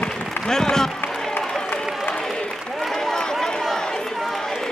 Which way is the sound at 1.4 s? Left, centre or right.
Centre.